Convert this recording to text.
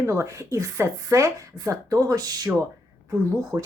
І все це за того, що Пуйлу хоче.